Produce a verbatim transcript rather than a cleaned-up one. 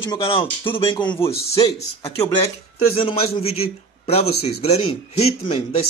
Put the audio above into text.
Meu canal, tudo bem com vocês? Aqui é o Black, trazendo mais um vídeo pra vocês. Galerinha, Hitman da